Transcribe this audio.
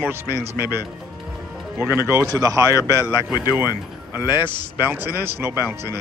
More spins, maybe. We're going to go to the higher bet like we're doing. Unless bounciness, no bounciness.